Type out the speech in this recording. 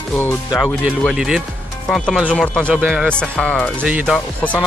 والدعاوي ديال الوالدين. فنطمن الجمهور الطنجاوي على صحة جيدة، وخصوصا.